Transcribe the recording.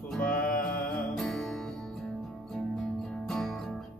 Lamb.